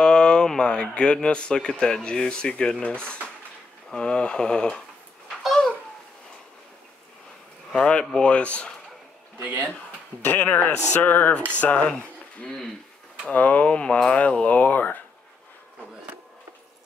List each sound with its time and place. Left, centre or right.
0.0 s speech: centre
5.4 s babbling: centre
7.7 s speech: centre
10.2 s speech: left
13.3 s speech: left